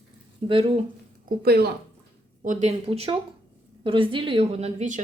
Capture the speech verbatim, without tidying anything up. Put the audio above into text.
Беру, купила один пучок, розділю його на дві частини.